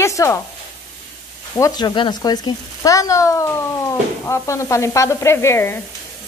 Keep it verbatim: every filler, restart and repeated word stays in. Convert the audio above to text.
Isso! O outro jogando as coisas aqui. Pano! Ó, pano pra limpar do Prever.